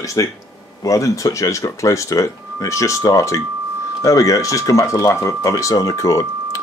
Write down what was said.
Well, I didn't touch it, I just got close to it, and it's just starting. There we go, it's just come back to life of its own accord.